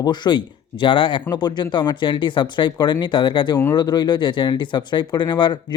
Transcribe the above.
অবশ্যই যারা এখনও পর্যন্ত আমার চ্যানেলটি সাবস্ক্রাইব করেননি, তাদের কাছে অনুরোধ রইল যে চ্যানেলটি সাবস্ক্রাইব করে নেওয়ার।